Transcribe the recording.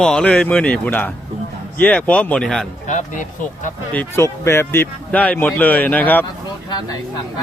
หม้อเลยมื้อนี้พูน่ะ แยกพร้อมหมดนี่ฮัน ครับดิบสุกครับผม ดิบสุกแบบดิบได้หมดเลยนะครับ รสชาติไหนสั่ง